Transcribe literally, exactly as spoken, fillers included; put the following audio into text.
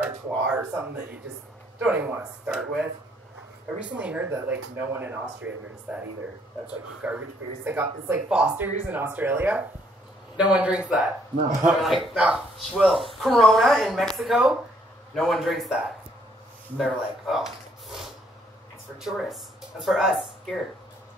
Artois or something that you just don't even want to start with. I recently heard that like no one in Austria drinks that either. That's like the garbage beer. It's like it's like Foster's in Australia. No one drinks that. No. They're like, no, schwill. Corona in Mexico, no one drinks that. They're like, oh, it's for tourists. That's for us here.